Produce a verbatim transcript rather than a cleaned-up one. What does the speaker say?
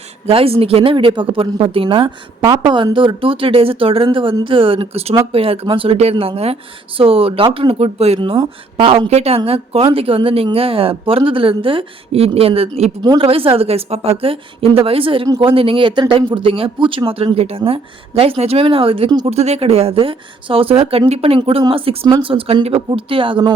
Guys, இன்றைக்கி என்ன video பார்க்க போகிறோன்னு பார்த்தீங்கன்னா, பாப்பா வந்து ஒரு two three days தொடர்ந்து வந்து எனக்கு ஸ்டொமக் பெயினாக இருக்குமான்னு சொல்லிட்டே இருந்தாங்க. ஸோ டாக்டர் என்னை கூப்பிட்டு போயிருந்தோம். பா அவங்க கேட்டாங்க, குழந்தைக்கு வந்து நீங்கள் பிறந்ததுலேருந்து இந்த இப்போ மூன்றரை வயசு ஆகுது கைஸ் பாப்பாவுக்கு, இந்த வயசு வரைக்கும் குழந்தை நீங்கள் எத்தனை டைம் கொடுத்தீங்க பூச்சி மாத்திரைன்னு கேட்டாங்க. கைஸ், நிஜமாவே நான் இது வரைக்கும் கொடுத்ததே கிடையாது. ஸோ அவர் சொல்றாரு, கண்டிப்பாக நீங்கள் கொடுங்கம்மா, six months once கண்டிப்பாக கொடுத்தே ஆகணும்.